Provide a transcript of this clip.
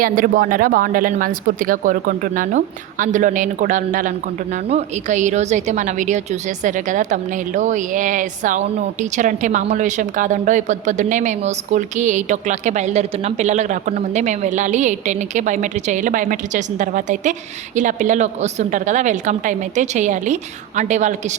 అందరూ బాగున్నారా? బాగుండాలని మనస్ఫూర్తిగా కోరుకుంటున్నాను. అందులో నేను కూడా ఉండాలనుకుంటున్నాను. ఇక ఈరోజు అయితే మన వీడియో చూసేసారు కదా తమ్నైల్లో. ఎస్ అవును, టీచర్ అంటే మామూలు విషయం కాదండో. పొద్దున్నే మేము స్కూల్కి 8 o'clockకే బయలుదేరుతున్నాం. పిల్లలకు రాకుండా ముందే మేము వెళ్ళాలి. 8:10కే బయోమెట్రిక్ చేయాలి. బయోమెట్రిక్ చేసిన తర్వాత అయితే ఇలా పిల్లలు వస్తుంటారు కదా, welcome time అయితే చేయాలి. అంటే వాళ్ళకి.